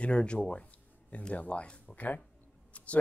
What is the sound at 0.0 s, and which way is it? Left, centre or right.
Speech, left.